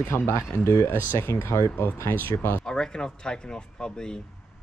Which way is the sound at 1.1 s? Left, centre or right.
Left.